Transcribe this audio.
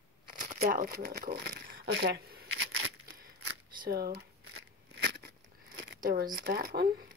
That looked really cool. Okay. So, there was that one.